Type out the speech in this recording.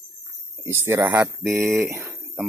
Istirahat di.